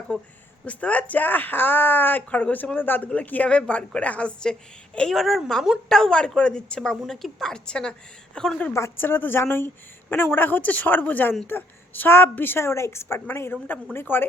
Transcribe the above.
দেখো, বুঝতে পারছি? হা, খরগোশের মতো দাঁতগুলো কীভাবে বার করে হাসছে। এইবার ওর মামুরটাও বার করে দিচ্ছে, মামু নাকি পারছে না। এখনকার বাচ্চারা তো জানোই, মানে ওরা হচ্ছে সর্বজান্তা, সব বিষয়ে ওরা এক্সপার্ট, মানে এরমটা মনে করে।